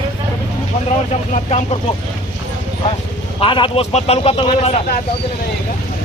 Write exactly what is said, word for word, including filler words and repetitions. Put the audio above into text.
कमीत कमी पंधरा वर्षापासून आज काम करतो. आज आज वसमत तालुका तर राहिला.